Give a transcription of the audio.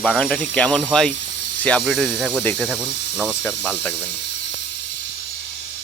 বাগানটা ঠিক কেমন হয় সে আপডেটও দিতে থাকবো, দেখতে থাকুন। নমস্কার, ভালো থাকবেন।